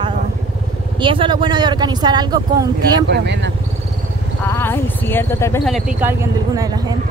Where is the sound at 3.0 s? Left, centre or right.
Right.